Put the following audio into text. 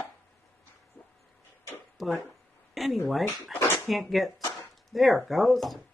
But anyway, I can't get, there it goes.